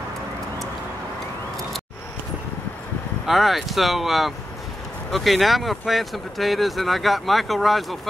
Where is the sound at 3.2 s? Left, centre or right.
Centre.